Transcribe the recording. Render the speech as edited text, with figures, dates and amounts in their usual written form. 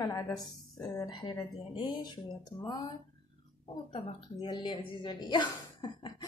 العدس الحريره ديالي، شوية تمر، والطبق ديال اللي عزيز عليا.